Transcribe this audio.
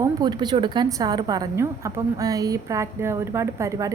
Form പൂരിപ്പിച്ച് കൊടുക്കാൻ sir പറഞ്ഞു. അപ്പം ഈ ഒരുപാട് പരിപാടി.